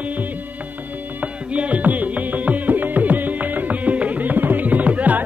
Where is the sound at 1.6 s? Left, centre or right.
Right.